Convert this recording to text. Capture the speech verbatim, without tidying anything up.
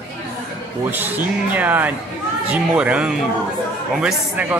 Coxinha de morango. Vamos ver se esse negócio.